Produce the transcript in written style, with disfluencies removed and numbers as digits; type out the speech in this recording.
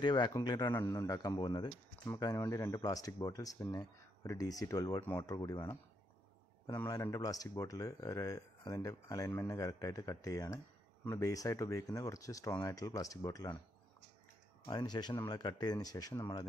ചെറിയ വാക്വം ക്ലീനറാണ് ഇന്ന് ഉണ്ടാക്കാൻ പോകുന്നത്. നമുക്കതിന് വേണ്ടി രണ്ട് പ്ലാസ്റ്റിക് ബോട്ടിൽസ് പിന്നെ ഒരു DC 12 volt motor കൂടി വേണം. അപ്പോൾ നമ്മൾ ആ രണ്ട് പ്ലാസ്റ്റിക് ബോട്ടിൽ ഒരു അതിന്റെ അലൈൻമെൻറ്റിന് കറക്റ്റായിട്ട് കട്ട് ചെയ്യുകയാണ്. നമ്മൾ ബേസായിട്ട് ഉപയോഗിക്കുന്ന കുറച്ച് സ്ട്രോങ് ആയിട്ടുള്ള പ്ലാസ്റ്റിക് ബോട്ടിലാണ്. അതിനുശേഷം നമ്മൾ കട്ട് ചെയ്തതിന് ശേഷം നമ്മളത്